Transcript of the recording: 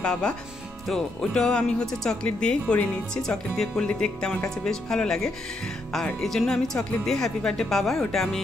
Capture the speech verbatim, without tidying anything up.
বাবা। তো ওটাও আমি হচ্ছে চকলেট দিয়েই করে নিচ্ছি। চকলেট দিয়ে করলে দেখতে আমার কাছে বেশ ভালো লাগে, আর এই জন্য আমি চকলেট দিয়ে হ্যাপি বার্থডে বাবা ওটা আমি।